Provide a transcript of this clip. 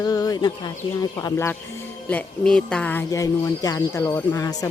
ยนะคะ ที่ให้ความรักและเมตตายายนวลจันทร์ตลอดมาเส